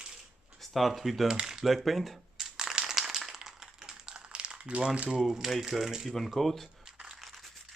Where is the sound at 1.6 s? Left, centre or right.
Centre.